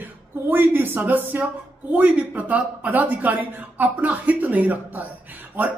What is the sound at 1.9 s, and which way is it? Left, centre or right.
Speech, right.